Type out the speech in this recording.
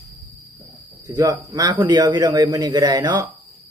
ສຸດຍອດ ມາຄົນດຽວພີ່ນ້ອງເອີຍ ມື້ນີ້ກໍໄດ້ເນາະ.